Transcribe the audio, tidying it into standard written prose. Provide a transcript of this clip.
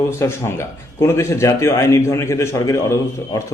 ব্যবস্থার সংজ্ঞা। কোনো দেশের জাতীয় আয় নির্ধারণের ক্ষেত্রে সরকারি অর্থ।